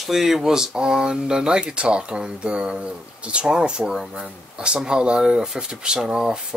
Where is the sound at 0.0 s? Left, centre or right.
Centre.